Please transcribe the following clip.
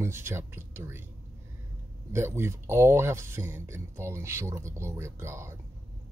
Romans chapter 3, that we've all have sinned and fallen short of the glory of God.